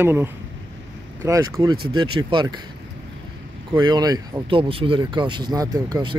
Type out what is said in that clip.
Zemunu, Krajiške ulice, Dečiji park, koji je onaj autobus udario, kao što znate, evo, kao što